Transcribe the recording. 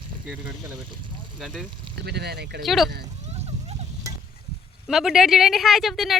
Plate కడిగి అలా పెట్టు. అంటే చూడు, మా బుడ్డోడు చూడండి, హాయ్ చెప్తున్నాడు.